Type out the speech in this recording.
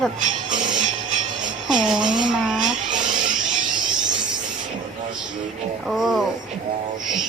แบบ โหยมา โอ้